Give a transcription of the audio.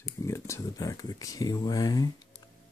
So you can get to the back of the keyway.